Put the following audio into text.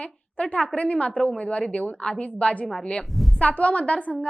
तर ठाकरेंनी मात्र उमेदवारी देऊन आधीच बाजी मारली आहे. सातवा मतदारसंघ.